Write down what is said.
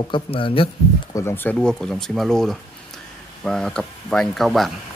Cấp nhất của dòng xe đua của dòng Shimano rồi. Và cặp vành cao bản.